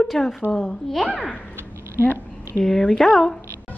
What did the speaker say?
Beautiful. Yeah. Yep, here we go.